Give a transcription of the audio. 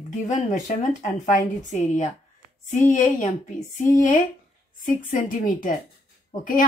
Given measurement and find its area. CAMP. CA 6 centimeter. Okay.